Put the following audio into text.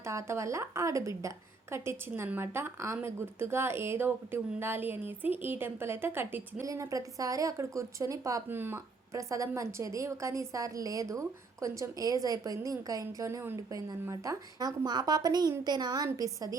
తాత వల్ల ఆడబిడ్డ కట్టించిందనమాట. ఆమె గుర్తుగా ఏదో ఒకటి ఉండాలి అనేసి ఈ టెంపుల్ అయితే కట్టించింది. వెళ్ళిన ప్రతిసారి అక్కడ కూర్చొని పాపం ప్రసాదం పంచేది. కానీ ఈసారి లేదు, కొంచెం ఏజ్ అయిపోయింది, ఇంకా ఇంట్లోనే ఉండిపోయింది అనమాట. నాకు మా పాపనే ఇంతేనా అనిపిస్తుంది.